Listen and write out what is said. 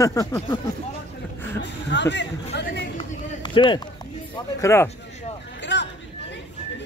Kimin? Kral. Kral.